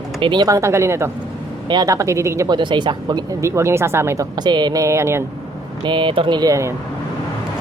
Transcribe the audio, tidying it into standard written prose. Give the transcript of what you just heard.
Pwede nyo pang tanggalin ito. Kaya dapat ididikit nyo po doon sa isa. Huwag nyo isasama ito. Kasi may ano yan. May tornilyo yan.